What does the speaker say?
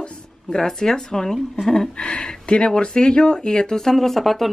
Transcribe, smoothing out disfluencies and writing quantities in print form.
Gracias, honey. Tiene bolsillo y estoy usando los zapatos.